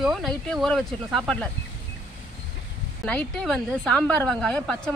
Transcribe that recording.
நைட்டே ஊற வச்சிடணும் சாப்பாட்டில். நைட்டே வந்து சாம்பார் வெங்காயம், பச்சை.